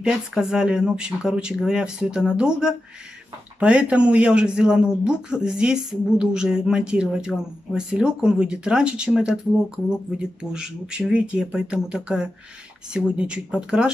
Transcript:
5 сказали. Ну, в общем, короче говоря, все это надолго. Поэтому я уже взяла ноутбук. Здесь буду уже монтировать вам Василек. Он выйдет раньше, чем этот влог. Влог выйдет позже. В общем, видите, я поэтому такая сегодня чуть подкрашена.